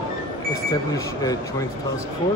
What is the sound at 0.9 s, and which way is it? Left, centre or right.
Speech, centre.